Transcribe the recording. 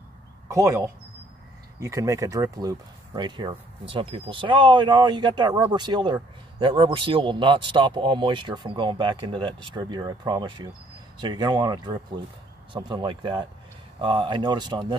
coil, you can make a drip loop right here. And some people say, oh, you know, you got that rubber seal there. That rubber seal will not stop all moisture from going back into that distributor, I promise you. So you're going to want a drip loop, something like that. I noticed on this